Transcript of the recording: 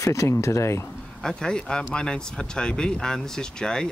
Flitting today. Okay, my name's Toby and this is Jay,